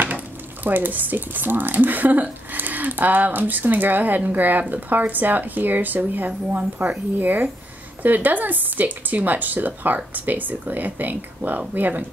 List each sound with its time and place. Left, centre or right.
0.7 s speech: right